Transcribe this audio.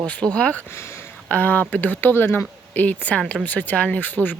Послугах, підготовлена і Центром соціальних служб.